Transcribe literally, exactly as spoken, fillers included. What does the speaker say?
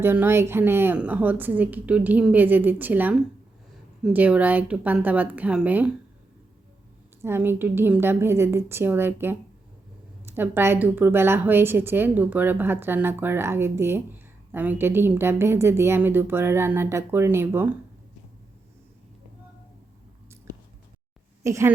জন্য এখানে হচ্ছে যে একটু ডিম ভেজে দিচ্ছিলাম, যে ওরা একটু পান্তা ভাত খাবে। আমি একটু ডিমটা ভেজে দিচ্ছি ওদেরকে। তা প্রায় দুপুরবেলা হয়ে এসেছে, দুপুরে ভাত রান্না করার আগে দিয়ে আমি একটা ডিমটা ভেজে দিয়ে আমি দুপুরে রান্নাটা করে নেব। এখানে।